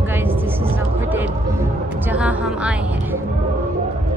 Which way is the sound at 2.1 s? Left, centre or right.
Centre.